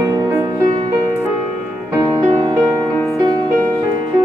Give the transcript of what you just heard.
(no speech)